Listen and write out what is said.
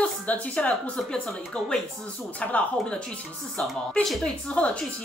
就使得接下来的故事变成了一个未知数，猜不到后面的剧情是什么，并且对之后的剧情。